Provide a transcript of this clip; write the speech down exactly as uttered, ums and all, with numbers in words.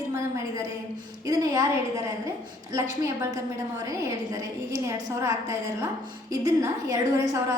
ತೀರ್ಮಾನ ಮಾಡಿದ್ದಾರೆ. ಇದನ್ನು ಯಾರು ಹೇಳಿದ್ದಾರೆ ಅಂದರೆ ಲಕ್ಷ್ಮೀ ಹೆಬ್ಬಾಳ್ಕರ್ ಮೇಡಮ್ ಅವರೇ ಹೇಳಿದ್ದಾರೆ. ಈಗೇನು ಎರಡು ಸಾವಿರ ಆಗ್ತಾ ಇದ್ದಾರಲ್ಲ, ಇದನ್ನು ಎರಡೂವರೆ ಸಾವಿರ.